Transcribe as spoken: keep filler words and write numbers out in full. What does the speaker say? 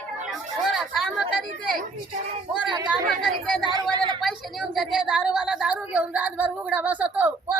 पोरा काम करीते, पोरा काम करीते, दारूवाल्याला पैसे नेऊन देते. दारूवाला दारू घेऊन रातभर उघडा बसतो.